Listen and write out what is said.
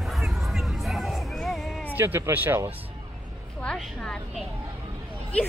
С кем ты прощалась? С лошадкой. И